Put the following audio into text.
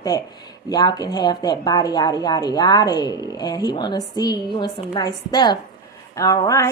That y'all can have that body, yada, yada, yada. And he want to see you in some nice stuff. All right.